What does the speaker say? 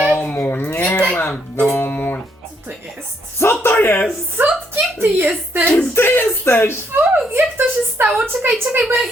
Domu, nie ma w domu. Co to jest? Co to jest? Co? Kim ty jesteś? Kim ty jesteś? Jak to się stało? Czekaj, czekaj, bo ja